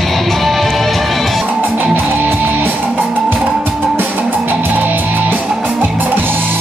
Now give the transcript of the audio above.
(no speech)